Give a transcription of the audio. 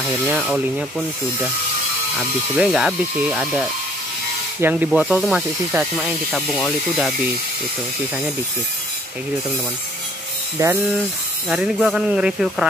Akhirnya olinya pun sudah habis. Sebenarnya nggak habis sih, ada yang di botol tuh masih sisa, cuma yang di tabung oli itu udah habis, itu sisanya dikit kayak gitu teman-teman. Dan hari ini gue akan nge-review.